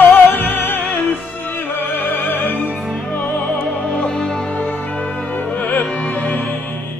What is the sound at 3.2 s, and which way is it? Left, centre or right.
Music, left.